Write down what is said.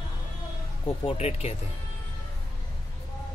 को पोर्ट्रेट कहते हैं।